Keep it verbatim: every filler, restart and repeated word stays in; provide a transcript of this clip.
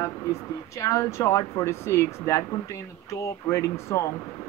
Is the channel chart forty-six that contains the top rating song.